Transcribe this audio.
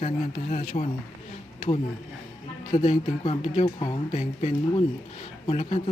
การเงินประชาชน ทุน แสดงถึงความเป็นเจ้าของแบ่งเป็นหุ้นมูลค่า